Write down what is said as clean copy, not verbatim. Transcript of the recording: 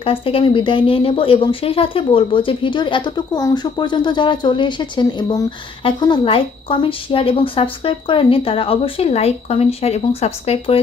কাছ থেকে আমি বিদায় নিয়ে নেব এবং সেই সাথে বলবো যে ভিডিওর এতটুকু অংশ পর্যন্ত যারা চলে এসেছেন এবং এখনও like, comment, share এবং সাবস্ক্রাইব করেননি, তারা অবশ্যই like, comment, share এবং সাবস্ক্রাইব করে।